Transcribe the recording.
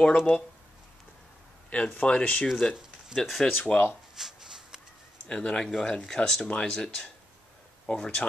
Portable, and find a shoe that fits well, and then I can go ahead and customize it over time.